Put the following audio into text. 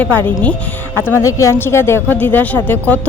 পারিনি। আর তোমাদের ক্রিয়াংশিকা দেখো দিদার সাথে কত